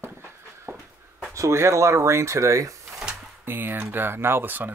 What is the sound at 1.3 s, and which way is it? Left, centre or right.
Speech, right.